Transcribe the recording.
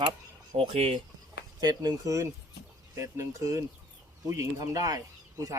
ครับ โอเค เสร็จหนึ่งคืน เสร็จหนึ่งคืน ผู้หญิงทำได้ผู้ชาย